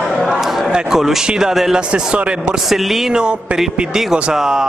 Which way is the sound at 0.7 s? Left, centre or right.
Centre.